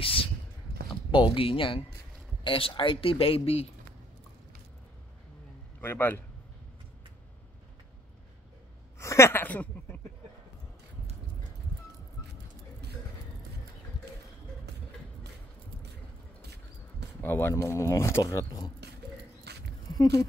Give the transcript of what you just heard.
Ang pogi niyan. SRT baby. Kuya Bal. Mawa naman mga motor na to.